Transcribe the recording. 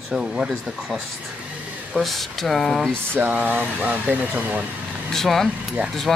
So what is the cost? Cost for this Benetton one? This one? Yeah. This one.